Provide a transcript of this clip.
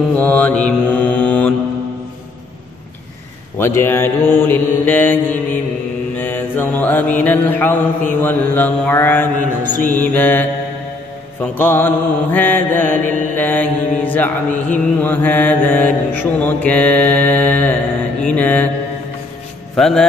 ظالمون. وجعلوا لله مما ذرأ من الحرث والأنعام نصيبا فقالوا هذا لله بزعمهم وهذا لشركائنا فما.